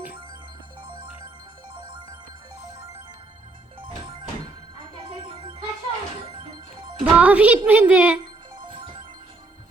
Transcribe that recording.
Arkadaşlar kaç oldu? Daha bitmedi.